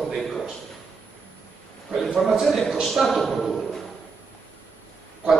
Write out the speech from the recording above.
Dei costi. Quell'informazione è costato produrla.